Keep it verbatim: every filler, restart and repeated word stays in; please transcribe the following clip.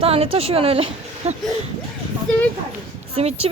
Tane taşıyorsun öyle. Simit. Simitçi.